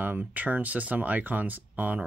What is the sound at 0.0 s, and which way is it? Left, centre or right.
Speech, right.